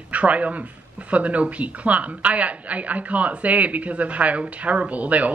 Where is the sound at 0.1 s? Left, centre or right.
Right.